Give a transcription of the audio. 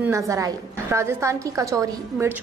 नजर आई। राजस्थान की कचौरी, मिर्च।